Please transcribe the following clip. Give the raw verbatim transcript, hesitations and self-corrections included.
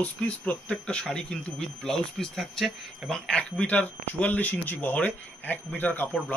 Piece, প্রত্যেকটা শাড়ি কিন্তু with blouse piece থাকছে এবং এক মিটার চুয়াল্লিশ ইঞ্চি বহরে এক মিটার কাপড়।